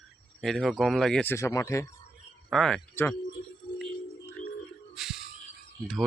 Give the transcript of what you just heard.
এই দেখো গম লাগিয়েছে সব মাঠে। আয় চ।